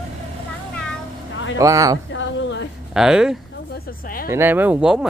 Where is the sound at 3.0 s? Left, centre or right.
Centre.